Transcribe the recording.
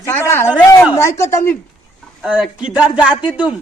કાકા, હવે નાઈકો તમે. किधर जाती तुम?